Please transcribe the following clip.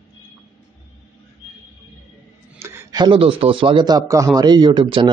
Hello दोस्तों, स्वागत है आपका हमारे YouTube channel.